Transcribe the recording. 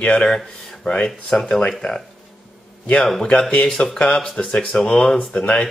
Together, right? Something like that. Yeah, we got the Ace of Cups, the Six of Wands, the Knight.